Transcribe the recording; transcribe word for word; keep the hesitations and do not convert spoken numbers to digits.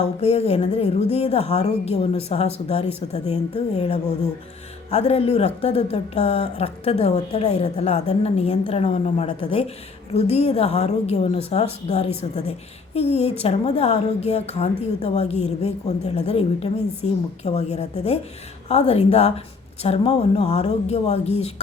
ಉಪಯೋಗ ಏನಂದರೆ ಹೃದಯದ ಆರೋಗ್ಯವನ್ನು ಸಹ ಸುಧಾರಿಸುತ್ತದೆ ಅಂತ ಹೇಳಬಹುದು. ಅದರಲ್ಲೂ ರಕ್ತದ ತೊಟ್ಟ ರಕ್ತದ ಒತ್ತಡ ಇರುತ್ತಲ್ಲ, ಅದನ್ನು ನಿಯಂತ್ರಣವನ್ನು ಮಾಡುತ್ತದೆ, ಹೃದಯದ ಆರೋಗ್ಯವನ್ನು ಸಹ ಸುಧಾರಿಸುತ್ತದೆ. ಹೀಗೆ ಚರ್ಮದ ಆರೋಗ್ಯ ಕಾಂತಿಯುತವಾಗಿ ಇರಬೇಕು ಅಂತ ಹೇಳಿದರೆ ವಿಟಮಿನ್ ಸಿ ಮುಖ್ಯವಾಗಿರುತ್ತದೆ. ಆದ್ದರಿಂದ ಚರ್ಮವನ್ನು ಆರೋಗ್ಯವಾಗಿ.